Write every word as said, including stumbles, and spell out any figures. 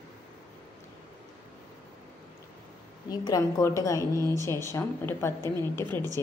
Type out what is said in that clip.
ഈ crumb coat കഴിഞ്ഞതിന് ശേഷം ഒരു പത്ത് മിനിറ്റ് ഫ്രിഡ്ജിൽ.